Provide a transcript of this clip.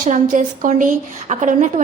దర్శనం చేసుకోండి. అక్కడ ఉన్నటువంటి.